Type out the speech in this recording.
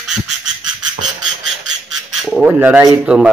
ओ लड़ाई तो।